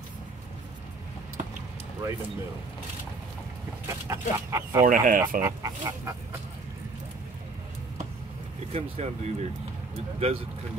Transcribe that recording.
Right in the middle. 4.5, huh? It comes down to either, does it come